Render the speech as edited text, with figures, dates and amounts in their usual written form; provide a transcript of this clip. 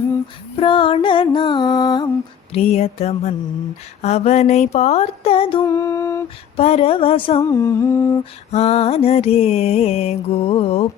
பிராணனாம் பிரியதமன் அவனை பார்த்ததும் பரவசம் ஆனரே.